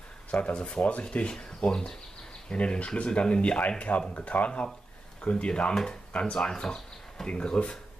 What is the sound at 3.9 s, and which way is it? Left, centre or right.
Speech, left.